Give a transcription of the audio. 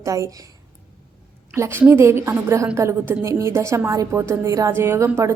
లక్ష్మీదేవి అనుగ్రహం కలుగుతుంది. మీ దశ మారిపోతుంది. రాజయోగం.